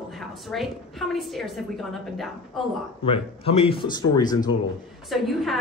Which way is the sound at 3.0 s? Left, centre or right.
Left.